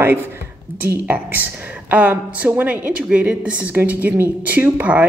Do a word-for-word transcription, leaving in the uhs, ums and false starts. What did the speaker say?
dx. Um, so when I integrate it, this is going to give me two pi.